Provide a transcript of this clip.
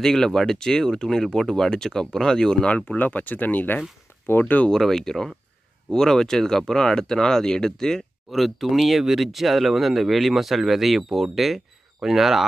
விதைகளை வடித்து ஒரு துணியில் போட்டு வடிச்சக்கப்புறம் அது ஒரு நாள் ஃபுல்லாக பச்சை தண்ணியில் போட்டு ஊற வைக்கிறோம். ஊற வச்சதுக்கப்புறம் அடுத்த நாள் அதை எடுத்து ஒரு துணியை விரித்து அதில் வந்து அந்த வேலி மசால் விதையை போட்டு கொஞ்ச நேரம்.